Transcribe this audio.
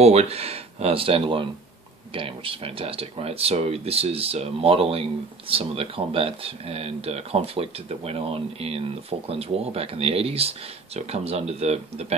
Forward, standalone game, which is fantastic, right? So this is modeling some of the combat and conflict that went on in the Falklands War back in the 80s. So it comes under the